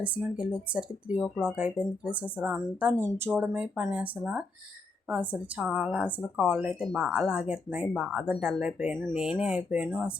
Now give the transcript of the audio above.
దర్శనానికి వెళ్ళి వచ్చేసరికి 3 o'clock అయిపోయింది ఫ్రెండ్స్. అసలు అంతా నుంచోవడమే పని. అసలు చాలా అసలు కాళ్ళు అయితే బాగా లాగేస్తున్నాయి, బాగా డల్ అయిపోయాను, నేనే అయిపోయాను అసలు.